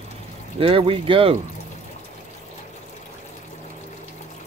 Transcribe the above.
There we go.